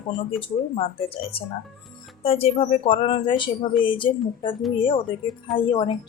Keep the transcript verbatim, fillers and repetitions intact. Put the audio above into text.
কোনো কিছুই মানতে চাইছে না। তাই যেভাবে করানো যায় সেভাবে এই যে মুখটা ধুয়ে ওদেরকে খাইয়ে অনেক।